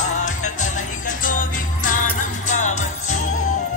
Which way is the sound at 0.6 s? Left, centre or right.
Left.